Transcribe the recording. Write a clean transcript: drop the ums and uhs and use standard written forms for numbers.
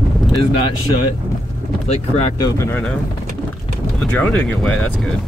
Is not shut. It's like cracked open right now. Well, the drone didn't get wet. That's good.